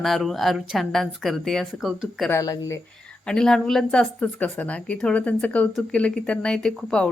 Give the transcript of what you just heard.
आरू आरू छान डान्स करते असं कौतुक करायला लागले. आणि लहान मुलांचं असतंच कसं ना की थोडं त्यांचं कौतुक केलं की त्यांनाही ते खूप आवडतं.